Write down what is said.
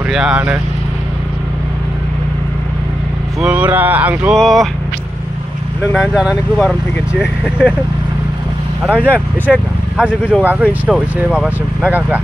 बरियानो फुरा। आंथ' लोंनानै जानानै गोबारन फैगोनसो। आदा जों एसे हाजो गोजौआव गाखोहैनोसै थ' एसे माबासिम ना गाखोआ?